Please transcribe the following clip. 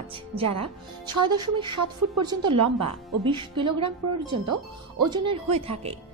যারা 6.7 ফুট পর্যন্ত লম্বা ও 20 কিলোগ্রাম পর্যন্ত ওজনের হয়ে থাকে।